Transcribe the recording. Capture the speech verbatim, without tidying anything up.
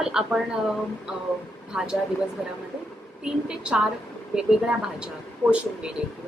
आपण अ, अ, भाज्या दिवसभरामध्ये तीन ते चार वेगवेगळ्या भाज्या, कोशिंबीर किंवा.